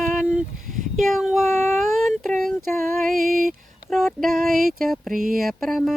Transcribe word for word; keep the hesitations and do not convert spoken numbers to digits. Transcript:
น ยังหวานตรึงใจ รสใดจะเปรียบประมา